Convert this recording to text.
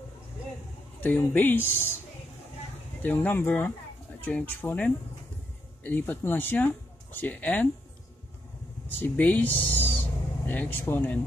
Ito yung base. Ito yung number. Ito yung exponent. Ilipat mo lang siya. Si n, si base, the exponent.